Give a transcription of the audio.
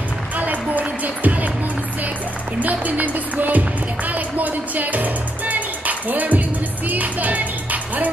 I like more than checks, I like more than sex, but nothing in this world that I like more than checks. Money. What I really wanna see is the money. I don't.